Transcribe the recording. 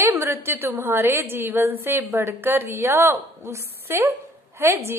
मृत्यु तुम्हारे जीवन से बढ़कर या उससे है.